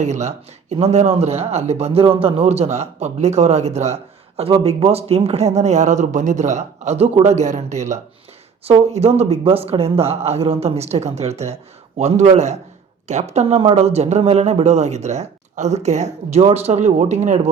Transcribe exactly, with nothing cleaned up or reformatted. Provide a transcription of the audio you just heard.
ಇಲ್ಲ. ಇನ್ನೊಂದೇನು ಅಂದರೆ, ಅಲ್ಲಿ ಬಂದಿರುವಂಥ ನೂರು ಜನ ಪಬ್ಲಿಕ್ ಅವರಾಗಿದ್ರ ಅಥವಾ big boss team ಕಡೆಯಿಂದನೇ ಯಾರಾದರೂ ಬಂದಿದ್ರಾ, ಅದು ಕೂಡ ಗ್ಯಾರಂಟಿ ಇಲ್ಲ. ಸೊ ಇದೊಂದು ಬಿಗ್ ಬಾಸ್ ಕಡೆಯಿಂದ ಆಗಿರುವಂಥ ಮಿಸ್ಟೇಕ್ ಅಂತ ಹೇಳ್ತೇನೆ. ಒಂದು ವೇಳೆ ಕ್ಯಾಪ್ಟನ್ನ ಮಾಡೋದು ಜನರ ಮೇಲೇ ಬಿಡೋದಾಗಿದ್ದರೆ ಅದಕ್ಕೆ ಜಿಯೋ ಹಾಟ್ಸ್ಟಾರ್ಲಿ ವೋಟಿಂಗ್ನೇ ಇಡ್ಬೋದು.